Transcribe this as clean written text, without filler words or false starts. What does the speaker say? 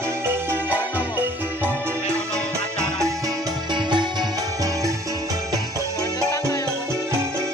Gawe napa? Nek ono acara. Gawe ketan ta ya apa?